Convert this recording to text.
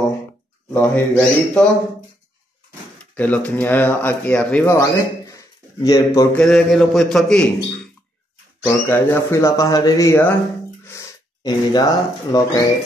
Los jilgueritos, que los tenía aquí arriba, ¿vale? Y el porqué de que lo he puesto aquí, porque allá fui a la pajarería y mirad lo que